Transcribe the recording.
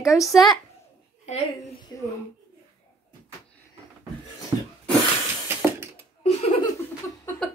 Go set. Hello.